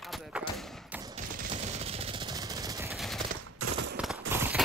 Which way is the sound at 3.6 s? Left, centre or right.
Right.